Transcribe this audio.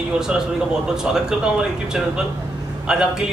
और सर सभी का बहुत बहुत स्वागत करता हूँ हमारे यूट्यूब चैनल पर। आज आपके लिए।